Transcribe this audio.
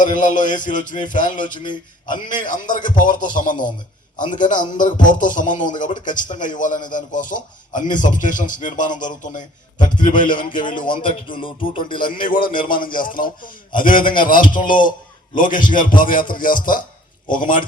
ఇళ్లలో ఏసీలు వచ్చినాయి, ఫ్యాన్లు వచ్చినాయి, అన్ని అందరికీ పవర్తో సంబంధం ఉంది. అందుకని అందరికి పవర్తో సంబంధం ఉంది కాబట్టి ఖచ్చితంగా ఇవ్వాలనే దానికోసం అన్ని సబ్స్టేషన్స్ నిర్మాణం జరుగుతున్నాయి. 33/11 కేవీలు, 132లు, 220లు అన్నీ కూడా నిర్మాణం చేస్తున్నాం. అదేవిధంగా రాష్ట్రంలో లోకేష్ గారు పాదయాత్ర చేస్తా ఒక మాట.